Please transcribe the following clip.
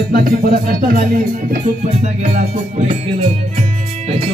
प्रयत्नाची पराकाष्ठा झाली, खूप पैसा गेला, खूप काही केलं. काही.